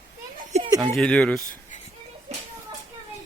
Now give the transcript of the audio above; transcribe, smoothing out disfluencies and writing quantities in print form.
Tamam, geliyoruz.